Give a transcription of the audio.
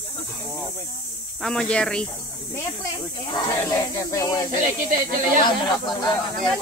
Vamos, Jerry. Ve pues. Chele, quite, chele ya.